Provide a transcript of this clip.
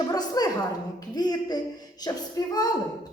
Щоб росли гарні квіти, щоб співали.